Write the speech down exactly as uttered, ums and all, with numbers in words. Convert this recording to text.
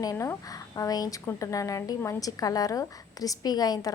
నేను వేయించుకుంటున్నానండి. మంచి కలరు క్రిస్పీగా అయిన తర్వాత.